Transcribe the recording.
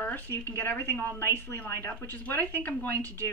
So you can get everything all nicely lined up, which is what I think I'm going to do.